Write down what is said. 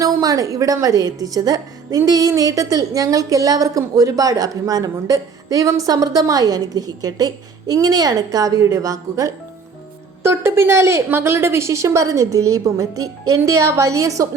വുമാണ് ഇവിടം വരെ എത്തിച്ചത്. നിന്റെ ഈ നേട്ടത്തിൽ ഞങ്ങൾക്കെല്ലാവർക്കും ഒരുപാട് അഭിമാനമുണ്ട്. ദൈവം സമൃദ്ധമായി അനുഗ്രഹിക്കട്ടെ. ഇങ്ങനെയാണ് കാവ്യയുടെ വാക്കുകൾ. തൊട്ടു പിന്നാലെ മകളുടെ വിശേഷം പറഞ്ഞ് ദിലീപും എത്തി. എന്റെ ആ വലിയ സ്വപ്നം.